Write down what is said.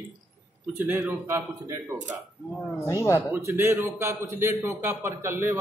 कुछ ने रोका, कुछ ने टोका। सही बात है। कुछ ने रोका, कुछ ने टोका, पर चलने।